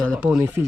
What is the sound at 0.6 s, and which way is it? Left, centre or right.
Speech, right.